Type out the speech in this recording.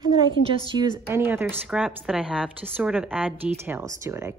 And then I can just use any other scraps that I have to sort of add details to it. I